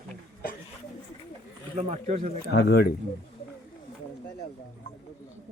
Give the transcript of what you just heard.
हा गड आहे.